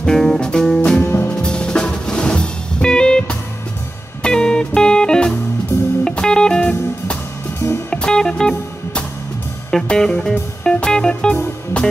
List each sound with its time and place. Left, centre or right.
0.0 s music: centre
1.0 s music: left
1.4 s music: centre
5.7 s music: left
6.0 s music: centre
7.9 s music: centre